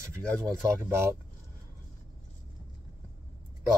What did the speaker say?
If you guys want to talk about